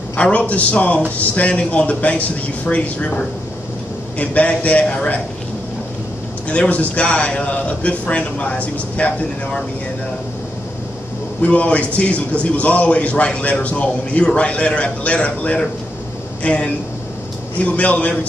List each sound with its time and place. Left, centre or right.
0.1 s a man's voice: left
6.5 s a man's voice: left
11.4 s a man's voice: left
17.7 s a man's voice: left